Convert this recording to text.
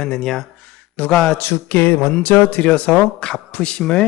누가 주께 먼저 드려서 갚으심을